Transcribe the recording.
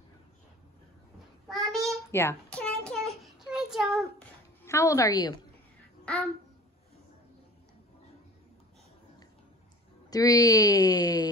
Mommy? Yeah. Can I jump? How old are you? 3.